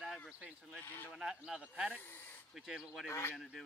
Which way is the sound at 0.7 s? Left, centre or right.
Left.